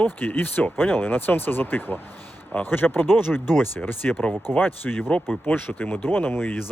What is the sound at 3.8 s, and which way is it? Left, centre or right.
Speech, left.